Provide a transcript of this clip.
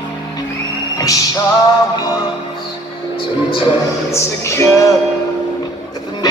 Wish I was too dead to care.